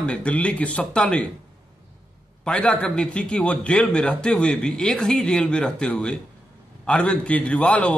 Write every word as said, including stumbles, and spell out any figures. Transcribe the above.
ने, दिल्ली की सत्ता ने पैदा कर दी थी कि वह जेल में रहते हुए भी, एक ही जेल में रहते हुए अरविंद केजरीवाल।